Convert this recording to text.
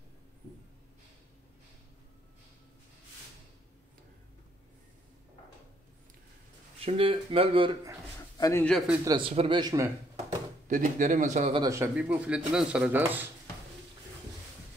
Şimdi Melbourne en ince filtre 0.5 mi dedikleri mesela arkadaşlar, bir bu filtreden saracağız.